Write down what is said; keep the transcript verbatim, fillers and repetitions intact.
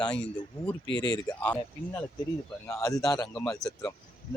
தான் இந்த ஊர் பேரே இருக்குது. ஆனால் பின்னால் தெரியுது பாருங்க, அதுதான் ரங்கம்மாள் சத்திரம்.